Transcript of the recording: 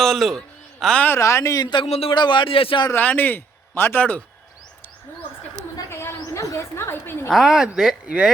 వాళ్ళు. రాణి ఇంతకు ముందు కూడా వాడు చేసినాడు. రాణి మాట్లాడు. నువ్వు ఒక స్టెప్ ముందరకు వేయాలనుకున్నావు, వేసినావు, అయిపోయింది.